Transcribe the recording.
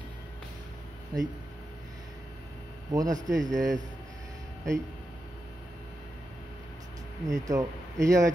はい。ボーナスステージです。はい。エリアが